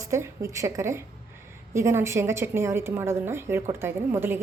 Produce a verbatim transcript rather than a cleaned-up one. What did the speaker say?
ನಮಸ್ತೆ ವೀಕ್ಷಕರೇ, ಈಗ ನಾನು ಶೇಂಗಾ ಚಟ್ನಿ ಯಾವ ರೀತಿ ಮಾಡೋದನ್ನು ಹೇಳ್ಕೊಡ್ತಾ ಇದ್ದೀನಿ. ಮೊದಲಿಗೆ.